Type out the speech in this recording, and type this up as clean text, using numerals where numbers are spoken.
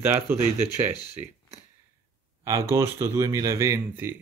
Dato dei decessi. Agosto 2020.